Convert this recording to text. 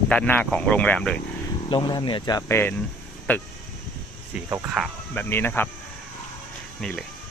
ด้านหน้าของโรงแรมเลย โรงแรมเนี่ยจะเป็นตึก สีขาวๆแบบนี้นะครับ นี่เลย